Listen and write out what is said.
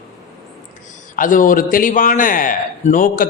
அது ஒரு தெளிவான நோக்க.